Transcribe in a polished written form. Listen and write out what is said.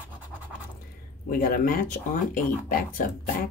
We got a match on 8, back to back.